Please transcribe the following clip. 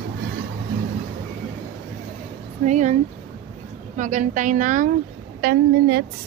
Ngayon, magantay ng 10 minutes.